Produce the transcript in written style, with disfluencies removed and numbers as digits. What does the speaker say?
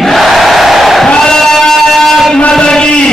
Bharat माता की।